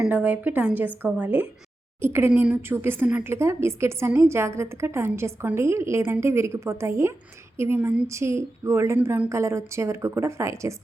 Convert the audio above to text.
రెండో వైపుకి టర్న్ చేసుకోవాలి. ఇక్కడ నేను చూపిస్తున్నట్లుగా బిస్కెట్స్ అన్ని జాగ్రత్తగా టర్న్ చేసుకోండి, లేదంటే విరిగిపోతాయి. ఇవి మంచి golden brown colour వచ్చే వరకు కూడా ఫ్రై చేసుకోవాలి.